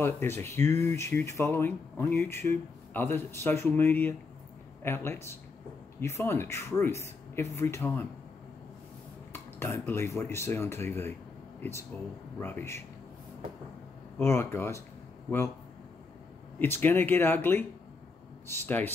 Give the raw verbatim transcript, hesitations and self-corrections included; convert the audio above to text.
There's a huge, huge following on YouTube, other social media outlets. You find the truth every time. Don't believe what you see on T V. It's all rubbish. All right, guys. Well, it's gonna get ugly. Stay